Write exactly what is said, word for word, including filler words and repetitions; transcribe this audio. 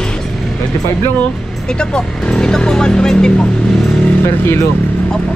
twenty-five lang oh. Ito po. Ito po one twenty po. Per kilo. Opo.